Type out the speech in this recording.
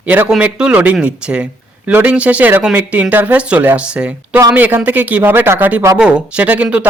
এরকম একটু লোডিং নিচ্ছে। লোডিং শেষে এরকম একটি ইন্টারফেস চলে আসছে। তো আমি এখান থেকে কিভাবে টাকাটি পাবো সেটা কিন্তু।